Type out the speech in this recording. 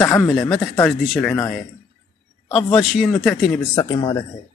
متحملة، ما تحتاج ديش العناية. أفضل شيء انه تعتني بالسقي مالتها.